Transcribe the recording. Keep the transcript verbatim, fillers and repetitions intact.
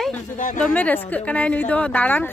ᱫᱚᱢᱮ ᱨᱟᱹᱥᱠᱟᱹᱜ ᱠᱟᱱᱟᱭ ᱱᱩᱭ ᱫᱚ ᱫᱟᱬᱟᱱ।